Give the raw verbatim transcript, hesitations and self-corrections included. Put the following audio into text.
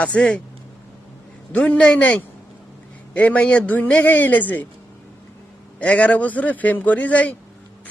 আছে? দুই নাই নাই, এই মাইয়া দুই নাই খাই এলেছে। এগারো বছরে ফেম করি যাই।